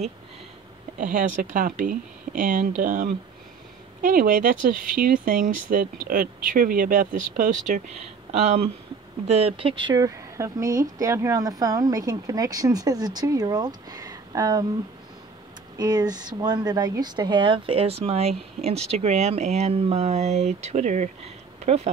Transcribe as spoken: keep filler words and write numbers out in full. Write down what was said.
Has a copy. And um, anyway, that's a few things that are trivia about this poster. Um, the picture of me down here on the phone making connections as a two-year-old um, is one that I used to have as my Instagram and my Twitter profile.